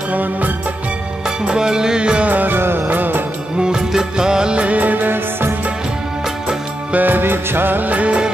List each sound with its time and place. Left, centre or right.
0.1 s music: right
1.5 s music: centre
2.2 s music: right
2.5 s music: right
2.9 s music of bollywood: right
3.5 s music: centre
4.6 s music: right
6.9 s music: right
7.9 s music of bollywood: right